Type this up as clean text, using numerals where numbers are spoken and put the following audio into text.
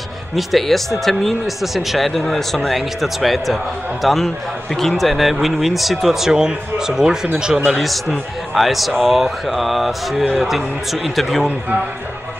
Nicht der erste Termin ist das Entscheidende, sondern eigentlich der zweite. Und dann beginnt eine Win-Win-Situation, sowohl für den Journalisten als auch für den zu Interviewenden.